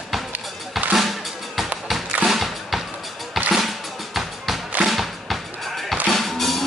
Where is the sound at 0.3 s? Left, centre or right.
Right.